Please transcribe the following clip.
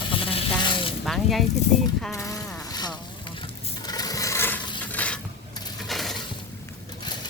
กำลังกายบางใหญ่ซิตี้ค่ะอ๋อ